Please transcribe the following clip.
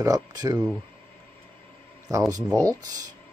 It up to 1000 volts.